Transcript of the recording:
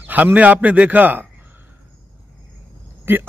हमने आपने देखा कि।